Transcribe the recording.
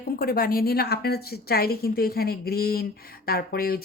এরকম করে বানিয়ে নিলাম। আপনারা চাইলে কিন্তু এখানে গ্রিন, তারপরে ওই